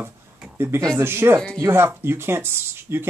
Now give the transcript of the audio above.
Because the shift, you can't.